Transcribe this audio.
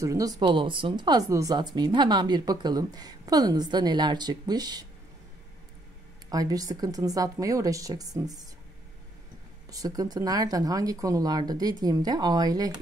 Huzurunuz bol olsun. Fazla uzatmayayım. Hemen bir bakalım falınızda neler çıkmış. Ay, bir sıkıntınızı atmaya uğraşacaksınız. Bu sıkıntı nereden, hangi konularda dediğimde aile.